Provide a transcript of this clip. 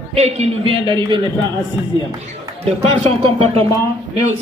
Et qui nous vient d'arriver, n'est pas en sixième. De par son comportement, mais aussi.